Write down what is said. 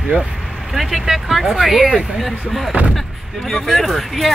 Yep. Can I take that card for you? Absolutely. Thank you so much. Did me a favor. Yeah.